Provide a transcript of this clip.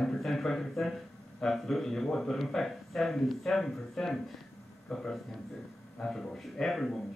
10%, 20%? Absolutely it would. But in fact, 77% got breast cancer after abortion. Every woman.